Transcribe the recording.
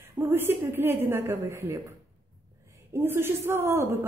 Мы бы все пекли одинаковый хлеб. И не существовало бы